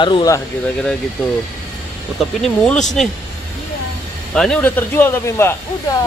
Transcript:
Baru lah kira-kira gitu. Oh, tapi ini mulus nih. Iya. Nah, ini udah terjual tapi Mbak? Udah.